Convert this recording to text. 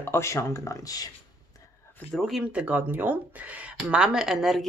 osiągnąć. W drugim tygodniu mamy energię